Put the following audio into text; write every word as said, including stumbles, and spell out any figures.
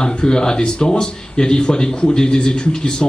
Un peu à distance. Il y a des fois des, cours, des, des études qui sont